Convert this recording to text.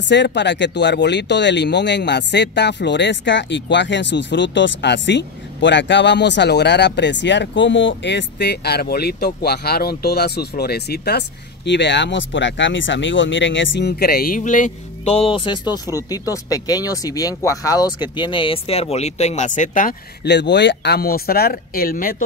Hacer para que tu arbolito de limón en maceta florezca y cuajen sus frutos así. Por acá vamos a lograr apreciar cómo este arbolito cuajaron todas sus florecitas. Y veamos por acá, mis amigos, miren, es increíble todos estos frutitos pequeños y bien cuajados que tiene este arbolito en maceta. Les voy a mostrar el método.